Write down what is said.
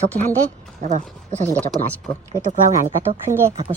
좋긴 한데 이거 부서진 게 조금 아쉽고, 그리고 또 구하고 나니까 또 큰 게 갖고.